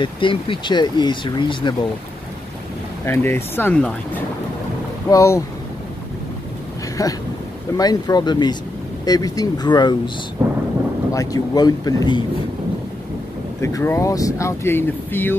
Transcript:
The temperature is reasonable and there's sunlight. Well, the main problem is everything grows like you won't believe. The grass out here in the field.